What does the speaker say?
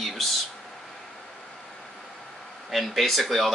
Use. And basically all